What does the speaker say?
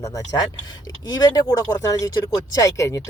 എന്താണെന്ന് വെച്ചാൽ, ഇവന്റെ കൂടെ കുറച്ച് നാൾ ജീവിച്ചൊരു കൊച്ചായി കഴിഞ്ഞിട്ട്.